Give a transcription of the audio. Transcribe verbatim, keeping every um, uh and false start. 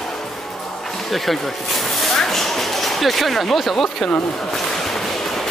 Wir können gleich. Wir können gleich, muss ja raus können.